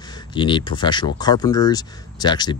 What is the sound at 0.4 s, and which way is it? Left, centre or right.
Speech, centre.